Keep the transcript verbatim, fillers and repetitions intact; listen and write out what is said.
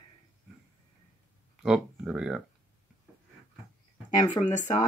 Oh, there we go. And from the side.